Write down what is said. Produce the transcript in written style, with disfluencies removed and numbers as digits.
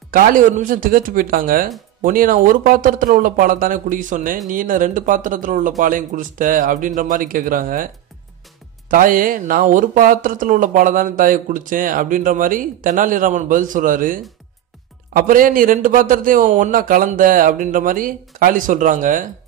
காளி ஒரு நிமிஷம் திகச்சு போயிட்டாங்க. உன்னைய நான் ஒரு பாத்திரத்தில் உள்ள பாலை தானே குடிக்க சொன்னேன், நீ என்ன ரெண்டு பாத்திரத்தில் உள்ள பாலையும் குடிச்சிட்ட அப்படின்ற மாதிரி கேட்குறாங்க. தாயே, நான் ஒரு பாத்திரத்தில் உள்ள பாலை தானே தாயை குடித்தேன் அப்படின்ற மாதிரி தெனாலிராமன் பதில் சொல்கிறாரு. அப்புறம் ஏன் நீ ரெண்டு பாத்திரத்தையும் ஒன்றா கலந்த அப்படின்ற மாதிரி காளி சொல்கிறாங்க.